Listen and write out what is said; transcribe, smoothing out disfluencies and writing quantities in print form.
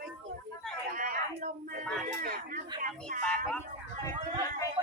ลงมา